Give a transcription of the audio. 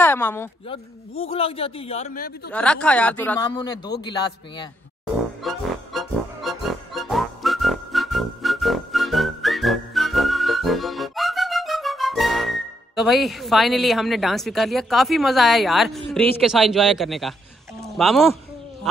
है मामू? यार भूख लग जाती है यार, मैं भी तो रखा यार। तो मामू ने 2 गिलास पिए हैं। तो भाई फाइनली हमने डांस भी कर लिया, काफी मजा आया यार रीच के साथ एंजॉय करने का। मामू।